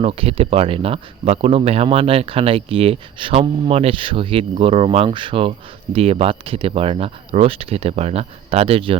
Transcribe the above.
খেতে পারে না বা কোনো মেহমানের খানায় গিয়ে সম্মানের সহিত গরুর মাংস দিয়ে ভাত খেতে পারে না, রোস্ট খেতে পারে না, তাদের জন্য।